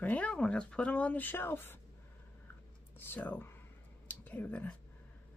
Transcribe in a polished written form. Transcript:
Yeah, we'll just put them on the shelf. So, okay, we're gonna